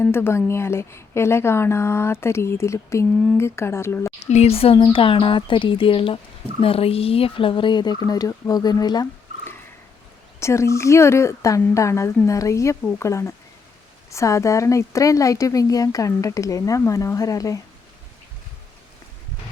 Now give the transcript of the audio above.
എന്ത് ഭംഗിയാലേ, ഇല കാണാത്ത രീതിയിൽ പിങ്ക് കളറിലുള്ള ലീവ്സ് ഒന്നും കാണാത്ത രീതിയിലുള്ള നിറയെ ഫ്ലവർ ചെയ്തേക്കുന്ന ഒരു ബൊഗൻവില്ല. ചെറിയൊരു തണ്ടാണ്, അത് നിറയെ പൂക്കളാണ്. സാധാരണ ഇത്രയും ലൈറ്റ് പിങ്ക് ഞാൻ കണ്ടിട്ടില്ല. എന്നാ മനോഹരല്ലേ.